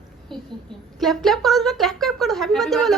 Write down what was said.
Clap clap করো, clap clap করো, happy birthday বলো।